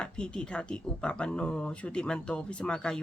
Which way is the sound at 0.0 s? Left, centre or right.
Left.